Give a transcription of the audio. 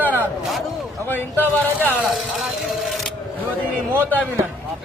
अब ఇంత వరకే ఆడ. ఇగో దీని మోత వినండి.